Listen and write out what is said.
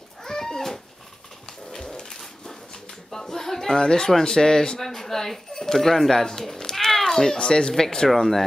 This one says for Grandad. It says Victor on there.